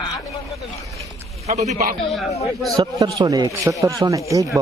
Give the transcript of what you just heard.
1701, 1701.